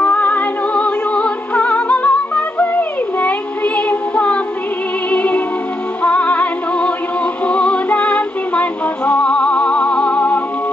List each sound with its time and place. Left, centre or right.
0.0 s music: left
3.2 s child singing: left
5.1 s music: left